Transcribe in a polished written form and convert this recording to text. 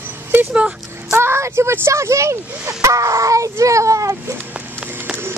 Too small. Ah, too much talking. Ah, it's ruined.